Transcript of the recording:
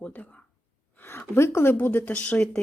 Ви, коли будете шити